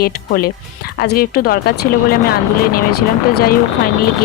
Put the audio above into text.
Gate খোলে। আজকে একটু দরকার ছিল বলে আমি আন্দুলে নেমেছিলাম। তো যাই হোক, ফাইনালি।